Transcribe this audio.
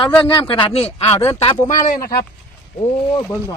เรื่องงามขนาดนี้อ้าวเดินตามผมมาเลยนะครับ โอ้ยเบิ่งดอก